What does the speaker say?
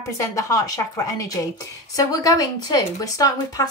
Represent the heart chakra energy. So we're starting with